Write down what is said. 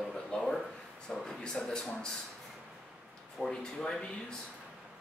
Little bit lower. So you said this one's 42 IBUs?